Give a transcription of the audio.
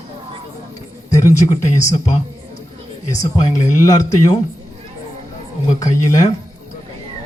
தெரிஞ்சுக்கிட்டேன் ஏசப்பா. ஏசப்பா, எங்களை எல்லாத்தையும் உங்கள் கையில்.